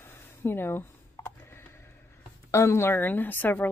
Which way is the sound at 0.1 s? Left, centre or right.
Left.